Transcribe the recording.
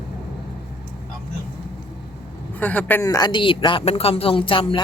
ตามเรื่อง เป็นอดีตละ เป็นความทรงจำละ